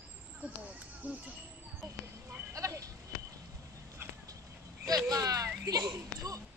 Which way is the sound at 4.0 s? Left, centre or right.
Right.